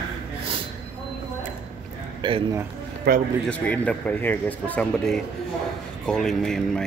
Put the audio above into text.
And probably just we end up right here, guys, because somebody calling me in my